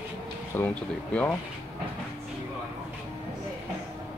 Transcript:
자동차도 있고요.